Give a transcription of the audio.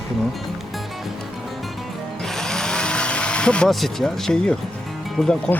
Bunu. Çok basit ya, şey yok. Buradan.